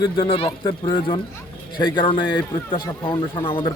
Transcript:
জন্য রক্তের প্রয়োজন, সেই কারণে এই প্রত্যাশা ফাউন্ডেশন আমাদের।